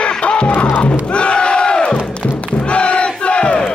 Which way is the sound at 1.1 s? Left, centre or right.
Left.